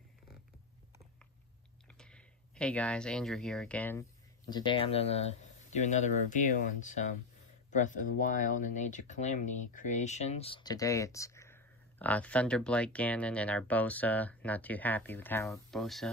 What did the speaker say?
Hey guys, Andrew here again, and today I'm gonna do another review on some Breath of the Wild and Age of Calamity creations. Today it's Thunderblight Ganon and Urbosa. Not too happy with how Urbosa